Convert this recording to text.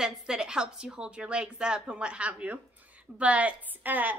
Sense that it helps you hold your legs up and what have you. But